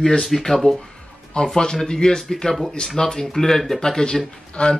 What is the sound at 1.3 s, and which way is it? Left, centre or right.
Speech, centre.